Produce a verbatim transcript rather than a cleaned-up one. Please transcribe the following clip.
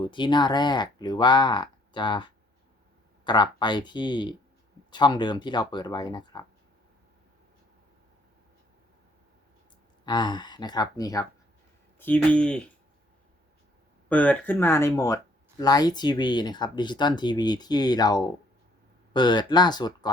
ที่หน้าแรกหรือว่าจะ กลับไปที่ ช่องเดิมที่เราเปิดไว้นะครับ อ่านะครับนี่ครับ ทีวี เปิดขึ้นมาในโหมด Live ที วี นะครับดิจิตอลทีวีที่เรา เปิดล่าสุดก่อน